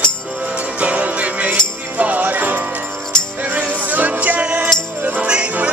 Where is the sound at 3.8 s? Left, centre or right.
Right.